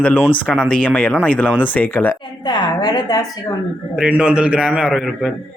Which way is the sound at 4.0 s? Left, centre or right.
Centre.